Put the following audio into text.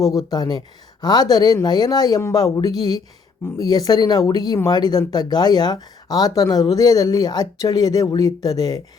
ಹೋಗುತ್ತಾನೆ. ಆದರೆ ನಯನ ಎಂಬ ಹುಡುಗಿ ಹೆಸರಿನ ಹುಡುಗಿ ಮಾಡಿದಂಥ ಗಾಯ ಆತನ ಹೃದಯದಲ್ಲಿ ಅಚ್ಚಳಿಯದೆ ಉಳಿಯುತ್ತದೆ.